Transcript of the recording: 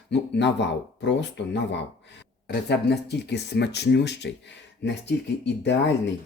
Ну, на вау, просто на вау. Рецепт настільки смачнющий, настільки ідеальний.